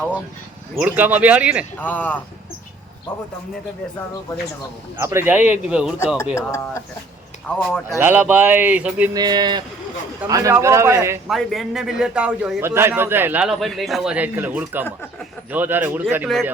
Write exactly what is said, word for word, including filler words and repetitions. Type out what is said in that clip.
આવો. હુડકામાં બેહાડીએ ને. હા બાબુ, તમને તો બેસાડવો પડે ને બાબુ. આપણે જઈએ એક દી ભાઈ હુડકામાં બેહવા. હા, આવો આવો time. Lalabhai સબીરને આનંદ તમે બી આવો ભાઈ. કરાવે છે. મારી બેનને બી લેતા આવજો, એકલા ના બધાય બધાય લાલાભાઈ લઈને આવવા જાય ખાલી હુડકામાં. જો તારે હુડકાની એકલો. મજા.